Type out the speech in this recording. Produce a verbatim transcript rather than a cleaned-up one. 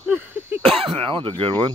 That one's a good one.